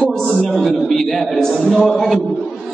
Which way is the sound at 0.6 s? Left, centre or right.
Centre.